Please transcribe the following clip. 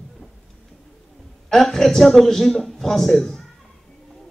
Un chrétien d'origine française.